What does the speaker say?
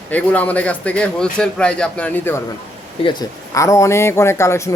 এগুলো আমাদের কাছ থেকে হোলসেল প্রাইসে আপনারা নিতে পারবেন, ঠিক আছে? আরও অনেক অনেক কালেকশন।